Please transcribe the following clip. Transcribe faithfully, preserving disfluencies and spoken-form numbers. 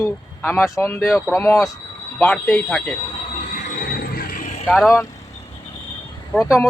আমার সন্দেহ ক্রমশ বাড়তেই থাকে। কারণ প্রথম।